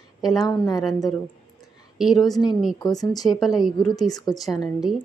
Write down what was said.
ఎలా ఉన్నారు అందరూ? ఈరోజు నేను మీకోసం చేపల ఇగురు తీసుకొచ్చానండి.